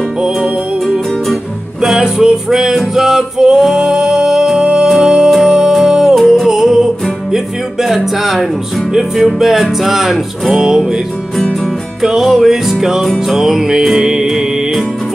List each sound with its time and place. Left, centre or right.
1.8 s music: centre
6.1 s music: centre
7.9 s music: centre
12.0 s music: centre